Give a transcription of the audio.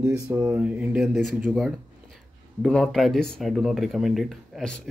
This Indian Desi Jugaad. Do not try this. I do not recommend it,